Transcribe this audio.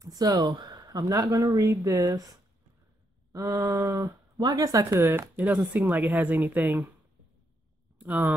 So I'm not going to read this. Well, I guess I could. It doesn't seem like it has anything.